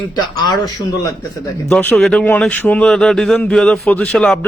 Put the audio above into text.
আরো সুন্দর লাগতেছে দেখেন। দর্শক, এটা অনেক সুন্দর একটা ডিজাইন, 2025 সালে আপডেট।